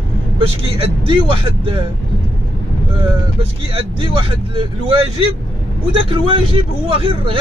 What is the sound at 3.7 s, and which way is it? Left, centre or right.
Speech, right.